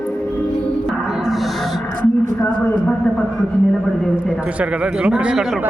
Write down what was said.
నీకు కాబోయే భర్త పక్కకొచ్చి నిలబడు దేవసేన. చూశారు కదా, ఇందులో పెస్ట్ కంట్రోల్.